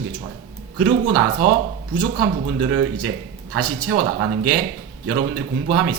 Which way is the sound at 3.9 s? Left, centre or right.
Right.